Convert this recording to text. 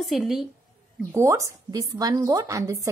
Silly goats, this one goat and this.